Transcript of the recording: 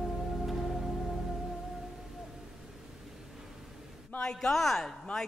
My God, my